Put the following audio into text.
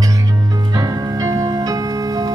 (no speech)